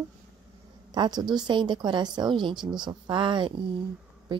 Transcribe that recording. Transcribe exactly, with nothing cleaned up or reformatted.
Tá tudo sem decoração, gente, no sofá e...